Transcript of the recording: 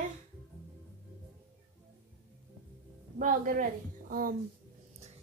Bro, get ready.